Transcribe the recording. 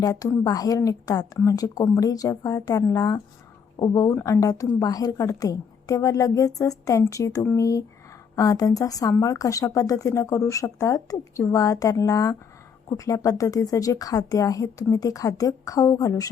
अंड्यातून बाहेर निघतात, म्हणजे कोंबडी जेव्हा त्यांना उबवून अंड्यातून बाहेर काढते तेव्हा लगेचच त्यांची तुम्ही त्यांचा सांभाळ कशा पद्धतीनं करू शकतात किंवा त्यांना कुठल्या पद्धतीचं जे खाद्य आहे तुम्ही ते खाद्य खाऊ घालू शकता.